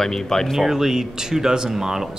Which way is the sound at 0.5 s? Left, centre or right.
Centre.